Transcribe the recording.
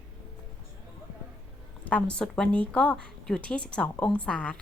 ต่ำสุดวันนี้ก็อยู่ที่ 12 องศา